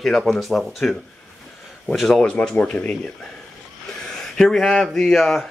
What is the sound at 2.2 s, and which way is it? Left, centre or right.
Speech, centre.